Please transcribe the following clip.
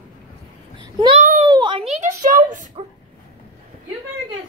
No, I need to show. You better get.